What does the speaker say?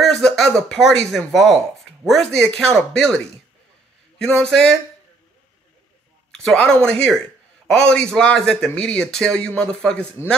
Where's the other parties involved? Where's the accountability? You know what I'm saying? So I don't want to hear it. All of these lies that the media tell you motherfuckers, none